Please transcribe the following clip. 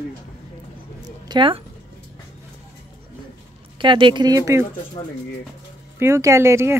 क्या क्या देख रही है पीयू? चश्मा लेंगी। पीयू क्या ले रही है?